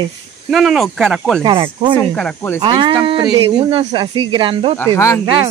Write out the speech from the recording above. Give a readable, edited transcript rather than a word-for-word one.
No, no, no, caracoles. Caracoles. Son caracoles. Ahí están de unos así grandotes, ajá, ¿verdad?